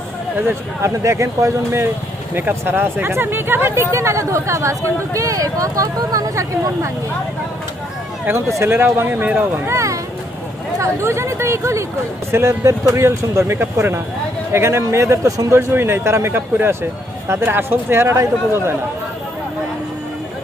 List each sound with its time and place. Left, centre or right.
0.8 s speech: right
2.4 s speech: right
8.5 s speech: right
9.6 s speech: right